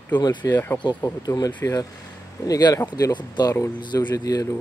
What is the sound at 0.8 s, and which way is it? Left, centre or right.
Speech, left.